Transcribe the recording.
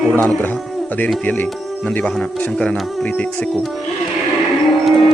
ಪೂರ್ಣಾನುಗ್ರಹ. ಅದೇ ರೀತಿಯಲ್ಲಿ ನಂದಿವಾಹನ ಶಂಕರನ ಪ್ರೀತಿ ಸಿಕ್ಕು.